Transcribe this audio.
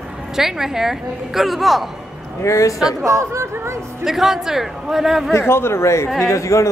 Straighten my hair, go to the ball. Here is not the ball. The concert, whatever. He called it a rave. He goes, you going to